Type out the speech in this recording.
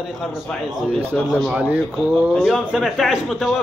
الرفاعي. يسلم عليكم. اليوم 17 متوفي.